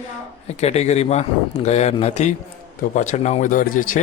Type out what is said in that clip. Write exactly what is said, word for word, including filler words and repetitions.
કેટેગરીમાં ગયા નથી. તો પાછળના ઉમેદવાર જે છે.